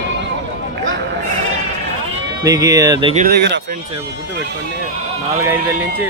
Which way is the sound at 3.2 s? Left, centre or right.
Right.